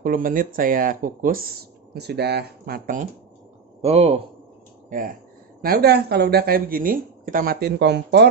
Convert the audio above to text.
10 menit saya kukus, ini sudah mateng. Tuh, ya. Nah udah, kalau udah kayak begini, kita matiin kompor.